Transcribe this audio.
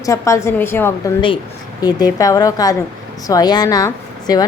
చెప్పాల్సిన విషయం ఒకటి ఉంది. ఈ దీప ఎవరో కాదు, స్వయాన శివ.